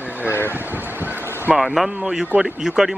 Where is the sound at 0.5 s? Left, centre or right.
Right.